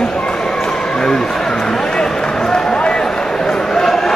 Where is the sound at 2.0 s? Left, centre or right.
Left.